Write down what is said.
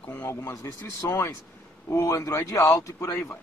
Com algumas restrições, o Android Auto e por aí vai.